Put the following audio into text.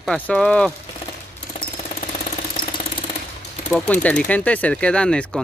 Pasó? Poco inteligentes, se quedan escondidos.